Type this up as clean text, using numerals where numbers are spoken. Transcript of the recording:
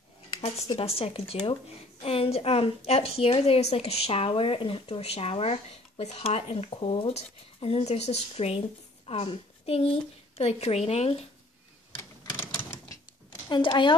That's the best I could do. And out here, there's like a shower, an outdoor shower with hot and cold. And then there's this drain thingy for like draining. And I